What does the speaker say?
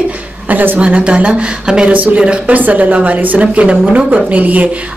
अल्लाह सुब्हानहू तआला हमें रसूल रहबर सल्लल्लाहु अलैहि वसल्लम के नमूनों को अपने लिए।